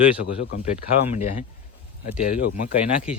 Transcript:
જોઈ શકો છો, કમ્પ્લીટ ખાવા માંડ્યા છે. અત્યારે જો મકાઈ નાખી.